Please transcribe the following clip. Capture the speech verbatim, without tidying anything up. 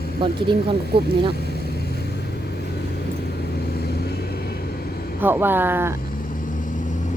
บ่อนขี้ดินคอนกุบนี่เนาะ เพราะว่า